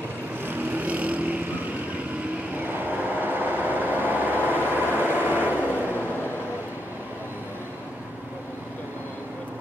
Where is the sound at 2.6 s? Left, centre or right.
Right.